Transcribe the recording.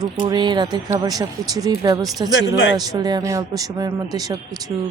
করে রাতের খাবার সব কিছুরই ব্যবস্থা ছিল। আসলে আমি অল্প সময়ের মধ্যে সব কিছু।